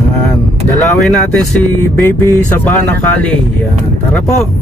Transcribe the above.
Yan. Dalawin natin si Baby Savannah Kali. Yan. Tara po.